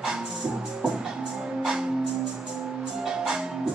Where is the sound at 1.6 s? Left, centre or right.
Centre.